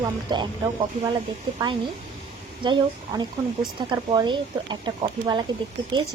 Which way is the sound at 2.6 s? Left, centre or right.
Centre.